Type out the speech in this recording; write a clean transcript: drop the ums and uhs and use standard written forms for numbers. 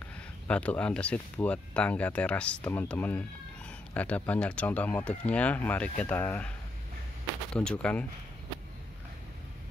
Batu andesit buat tangga teras teman-teman. Ada banyak contoh motifnya, mari kita tunjukkan.